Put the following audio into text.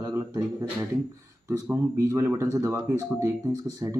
अलग अलग तरीके का सेटिंग। तो इसको हम बीच वाले बटन से दबा के इसको देखते हैं, इसका सेटिंग।